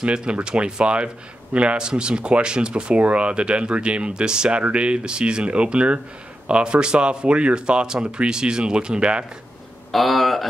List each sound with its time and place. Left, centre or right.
0.0 s speech: centre
9.8 s speech: centre